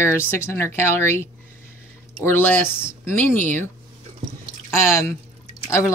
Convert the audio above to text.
Their 600 calorie or less menu. Over.